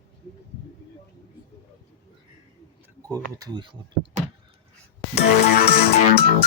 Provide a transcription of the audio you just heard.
Такой вот выхлоп.